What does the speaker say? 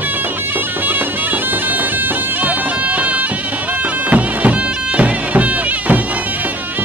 (no speech)